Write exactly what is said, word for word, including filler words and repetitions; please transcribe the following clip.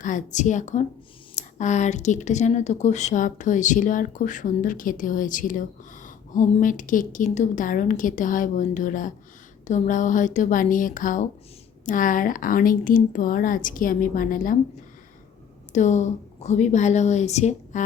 খাচ্ছি এখন। আর কেকটা জানো তো খুব সফট হয়েছিল আর খুব সুন্দর খেতে হয়েছিল। হোমমেড কেক কিন্তু দারুণ খেতে হয় বন্ধুরা, তোমরাও হয়তো বানিয়ে খাও। আর অনেক দিন পর আজকে আমি বানালাম, তো খুবই ভালো হয়েছে।